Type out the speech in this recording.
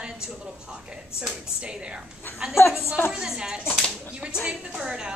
Into a little pocket so it would stay there. And then you would lower the net, you would take the bird out.